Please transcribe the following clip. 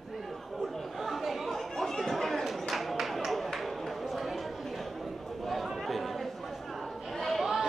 Sí.